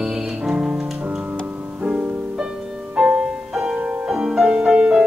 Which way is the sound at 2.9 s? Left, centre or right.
Centre.